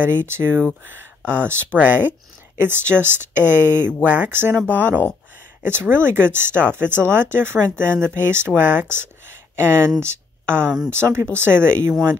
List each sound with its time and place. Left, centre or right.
0.0 s speech: right